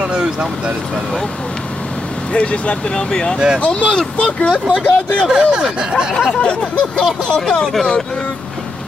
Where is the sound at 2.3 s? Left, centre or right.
Left.